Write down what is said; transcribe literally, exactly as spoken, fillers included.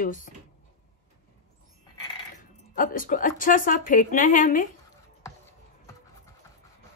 Juice. अब इसको अच्छा सा फेंटना है हमें।